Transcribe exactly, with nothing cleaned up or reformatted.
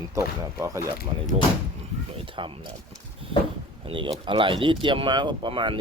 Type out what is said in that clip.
ตกนะครับก็ขยับมาในร่ม ไว้ทำนะครับ อันนี้ก็อะไรที่เตรียมมาก็ประมาณ